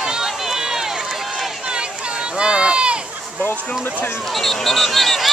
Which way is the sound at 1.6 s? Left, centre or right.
Right.